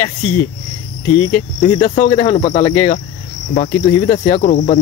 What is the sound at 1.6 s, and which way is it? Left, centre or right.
Cricket, left.